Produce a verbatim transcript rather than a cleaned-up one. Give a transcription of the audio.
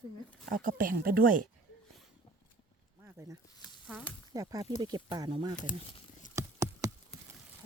เอากระแป่งไปด้วย มากเลยนะ ฮะ อยากพาพี่ไปเก็บป่าหนูมากเลยนะ